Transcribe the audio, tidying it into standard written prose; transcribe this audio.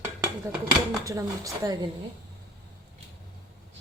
ಈಗ ಕುಕ್ಕರ್ ಮುಚ್ಚಳ ಮುಚ್ತಾ ಇದ್ದೀನಿ.